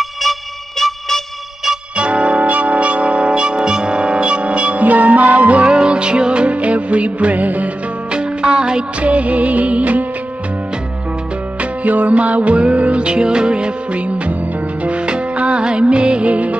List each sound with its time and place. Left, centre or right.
0.0 s music: centre
2.0 s music: right
8.1 s music: right
9.0 s music of bollywood: right
11.8 s music: right